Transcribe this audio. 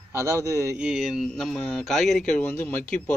அதாவது நம்ம காய்கறி கழிவு வந்து மக்கி போகிற.